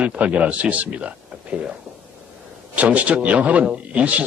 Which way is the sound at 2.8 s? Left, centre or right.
Right.